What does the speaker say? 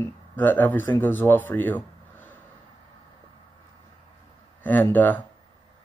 That everything goes well for you. And.